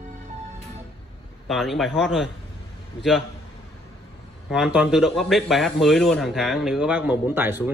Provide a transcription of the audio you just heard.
Toàn những bài hot thôi, được chưa? Hoàn toàn tự động update bài hát mới luôn hàng tháng. Nếu các bác mà muốn tải xuống.